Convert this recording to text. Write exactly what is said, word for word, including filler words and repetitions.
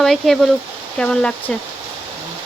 সবাই খেয়ে বলুক কেমন লাগছে।